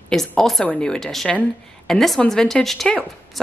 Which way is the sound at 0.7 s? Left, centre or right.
Centre.